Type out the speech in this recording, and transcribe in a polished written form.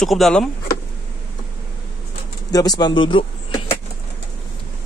Cukup dalam. Dilapis ban beludru.